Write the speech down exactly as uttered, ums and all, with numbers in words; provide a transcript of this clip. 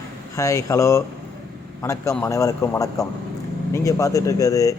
Hi, hello, வணக்கம், அனைவருக்கும் வணக்கம். நீங்கள் பார்த்துட்டு இருக்கிறது.